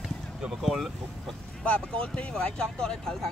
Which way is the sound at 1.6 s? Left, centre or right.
Left.